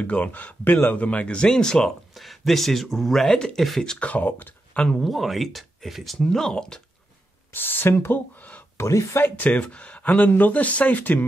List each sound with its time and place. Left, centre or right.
0.0 s speech: left; by 1.9 s centre
2.1 s speech: centre
4.0 s speech: left
5.0 s speech: centre
6.2 s speech: centre
7.5 s speech: left
8.1 s a sound: left
8.7 s speech: left
9.5 s speech: left
10.0 s speech: left